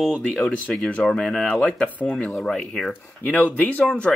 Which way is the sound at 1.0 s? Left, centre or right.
Centre.